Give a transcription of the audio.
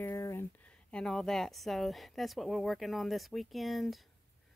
And all that. So that's what we're working on this weekend.